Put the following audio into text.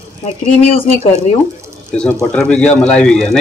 मैं cream use नहीं कर रही हूँ। इसमें बटर भी गया, मलाई भी गया, नहीं?